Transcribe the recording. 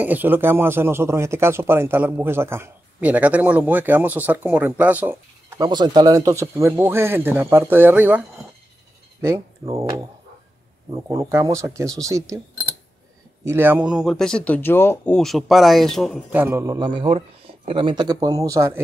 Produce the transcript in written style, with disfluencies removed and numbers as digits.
Eso es lo que vamos a hacer nosotros en este caso para instalar bujes acá. Bien, acá tenemos los bujes que vamos a usar como reemplazo. Vamos a instalar entonces el primer buje, el de la parte de arriba. Bien, lo colocamos aquí en su sitio y le damos unos golpecitos. Yo uso para eso, claro, la mejor herramienta que podemos usar.